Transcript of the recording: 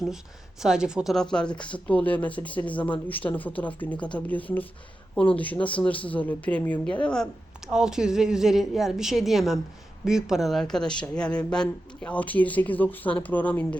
Sadece fotoğraflarda kısıtlı oluyor. Mesela istediğiniz zaman 3 tane fotoğraf günlük atabiliyorsunuz. Onun dışında sınırsız oluyor. Premium gel ama 600 ve üzeri, yani bir şey diyemem. Büyük paralar arkadaşlar. Yani ben 6, 7, 8, 9 tane program indirdim.